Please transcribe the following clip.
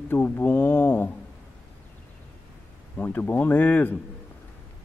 Muito bom. Muito bom mesmo.